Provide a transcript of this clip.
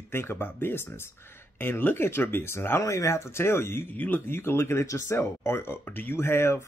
Think about business and look at your business. I don't even have to tell you. You can look at it yourself. Or do you have